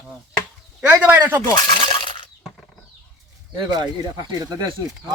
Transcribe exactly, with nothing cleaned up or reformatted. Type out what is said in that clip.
এই যে ভাই, এটা শব্দ। এই ভাই, এটা ফার্স্ট এটা দেখ।